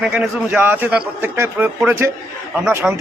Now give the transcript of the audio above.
Mechanism যা আছে তার প্রত্যেকটাই প্রয়োগ করেছে। আমরা শান্তি।